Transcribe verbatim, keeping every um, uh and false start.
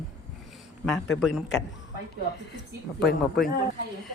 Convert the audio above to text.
มาไปเบิ่งนำกัน มาเบิ่งมาเบิ่ง.